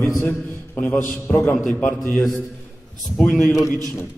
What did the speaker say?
Lewicy, ponieważ program tej partii jest spójny i logiczny.